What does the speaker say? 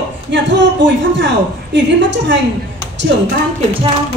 Nhà thơ Bùi Phan Thảo, Ủy viên Ban chấp hành, trưởng ban kiểm tra.